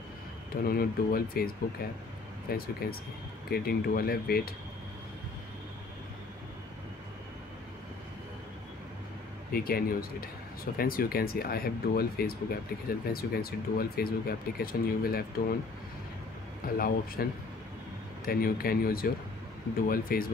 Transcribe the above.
Turn on your dual Facebook app. Friends, you can see creating dual app, wait, we can use it. So friends, you can see I have dual Facebook application. Friends, you can see dual Facebook application. You will have to on allow option, then you can use your dual Facebook.